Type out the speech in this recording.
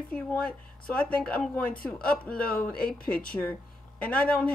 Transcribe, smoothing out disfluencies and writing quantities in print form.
If you want. So I think I'm going to upload a picture, and I don't